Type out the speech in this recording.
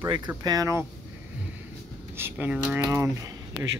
Breaker panel spinning around. There's your